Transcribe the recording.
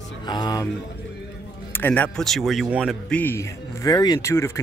And that puts you where you want to be. Very intuitive.